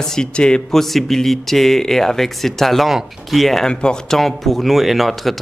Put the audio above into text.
Possibilités et avec ses talents qui est important pour nous et notre.